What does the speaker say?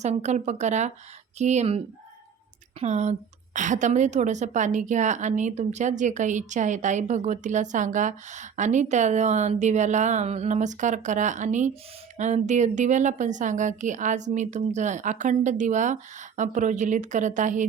संकल्प करा की हातामध्ये थोडंसं पाणी घ्या आणि तुमच्या जे काही इच्छा आहेत आई भगवतीला सांगा आणि त्या दिव्याला नमस्कार करा आणि दिव्याला पण सांगा की आज मी तुमचं अखंड दिवा प्रज्वलित करत आहे.